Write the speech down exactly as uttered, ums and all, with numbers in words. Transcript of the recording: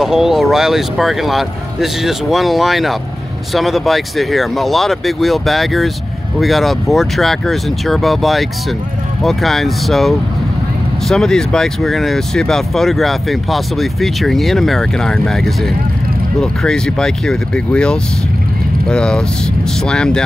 The whole O'Reilly's parking lot. This is just one lineup. Some of the bikes that are here. A lot of big wheel baggers. We got uh, board trackers and turbo bikes and all kinds. So some of these bikes we're gonna see about photographing, possibly featuring in American Iron Magazine. Little crazy bike here with the big wheels, but uh, slam down.